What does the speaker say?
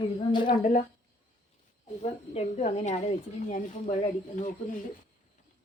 ഇത് നിങ്ങൾ കണ്ടല്ലോ. ഇപ്പം രണ്ടും അങ്ങനെ ആടെ വെച്ചിട്ട് ഞാനിപ്പം വെള്ളം നോക്കുന്നുണ്ട്.